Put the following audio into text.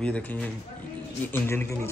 ये देखें, ये इंजन के नीचे।